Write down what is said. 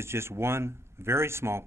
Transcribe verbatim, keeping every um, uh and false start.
Is just one very small.